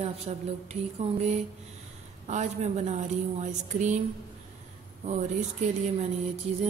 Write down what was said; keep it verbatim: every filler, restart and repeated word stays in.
आप सब लोग ठीक होंगे। आज मैं बना रही हूँ आइसक्रीम और इसके लिए मैंने ये चीज़ें।